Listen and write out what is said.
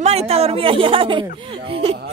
Mari está dormida ya.